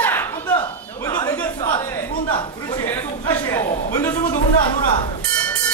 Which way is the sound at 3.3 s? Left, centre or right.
Centre.